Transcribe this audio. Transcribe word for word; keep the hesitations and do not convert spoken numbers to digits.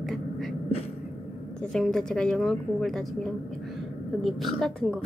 죄송합니다. 제가 영어 공부를 나중에 해볼게요. 여기 피 같은 거.